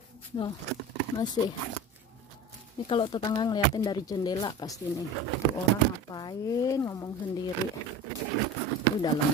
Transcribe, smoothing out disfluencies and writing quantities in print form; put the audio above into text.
Noh, masih. Ini kalau tetangga ngeliatin dari jendela pasti nih. Orang ngapain ngomong sendiri. Itu dalam.